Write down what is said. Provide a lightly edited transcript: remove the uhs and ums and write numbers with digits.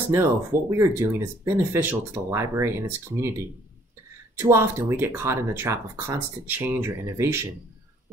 Know if what we are doing is beneficial to the library and its community. Too often we get caught in the trap of constant change or innovation.